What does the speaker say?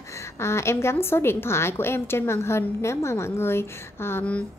Em gắn số điện thoại của em trên màn hình, nếu mà mọi người.